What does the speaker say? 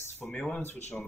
For mealworms, which are on